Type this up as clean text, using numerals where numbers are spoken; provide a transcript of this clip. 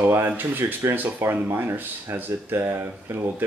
In terms of your experience so far in the minors, has it been a little different?